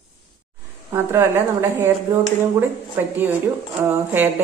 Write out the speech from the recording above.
മാത്രമല്ല നമ്മുടെ ഹെയർ ഗ്രോത്തിനും കൂടി പറ്റിയ ഒരു ഹെയർ.